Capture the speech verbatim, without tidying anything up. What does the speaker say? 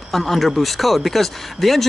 An underboost code, because the engine